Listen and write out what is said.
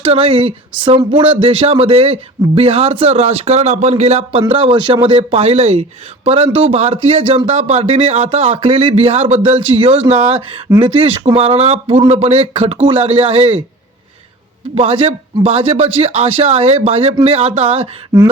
नाही, संपूर्ण देशामध्ये बिहारचं राजकारण आपण गेल्या 15 वर्षामध्ये पाहिलंय. परंतु भारतीय जनता पार्टीने आता आखलेली बिहारबद्दलची योजना नितीश कुमारांना पूर्णपणे खटकू लागली आहे. भाजपची आशा आहे, भाजपने आता.